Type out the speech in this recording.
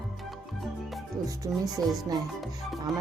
দুষ্টুমি শেষ নাই। আমার।